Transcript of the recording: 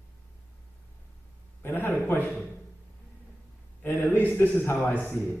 And I had a question. And at least this is how I see it.